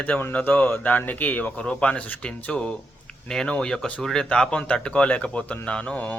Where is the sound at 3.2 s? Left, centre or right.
Centre.